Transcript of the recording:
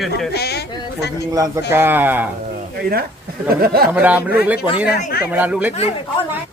ของแท้ พุงลานสกา ไอ้นะ ธรรมดามันลูกเล็กกว่านี้นะธรรมดาลูกเล็กลูก